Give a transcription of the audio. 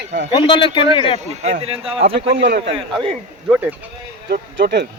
কোন দলের ক্যান্ডিডেট আপনি? আপনি কোন দলের ক্যান্ডিডেট? আমি জোটের। জোটের।